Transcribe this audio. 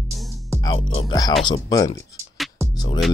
out of the house of bondage. So that